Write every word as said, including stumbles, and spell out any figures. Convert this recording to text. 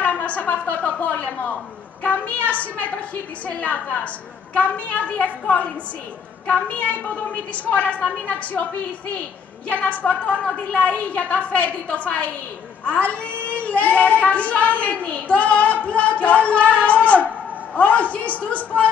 Μας από αυτό το πόλεμο. Καμία συμμετοχή της Ελλάδας, καμία διευκόλυνση, καμία υποδομή της χώρας να μην αξιοποιηθεί για να σκοτώνονται οι λαοί για τα αφέντη το φαΐ. Αλληλεγγύη, Οι εργαζόμενοι το όπλο των λαών, όχι στους